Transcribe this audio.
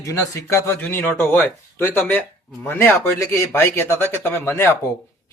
જૂના સિક્કા અથવા જૂની નોટો હોય તો એ તમે મને આપો. એટલે કે એ ભાઈ કહેતા હતા કે તમે મને આપો.